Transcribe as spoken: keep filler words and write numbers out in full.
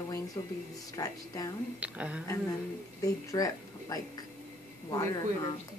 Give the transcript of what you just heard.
The wings will be stretched down, Ah. and then they drip like water. Liquid or Huh?